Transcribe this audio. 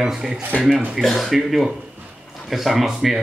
Experimentfilmstudio tillsammans med.